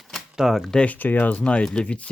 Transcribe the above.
Так, дещо я знаю для.